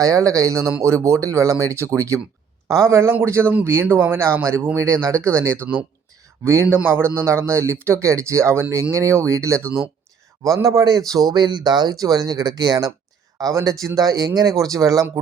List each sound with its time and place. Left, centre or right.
0.0 s speech: right
10.8 s speech: right
13.4 s speech: right